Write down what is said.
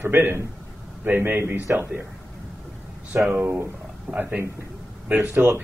Forbidden, they may be stealthier. So I think there's still a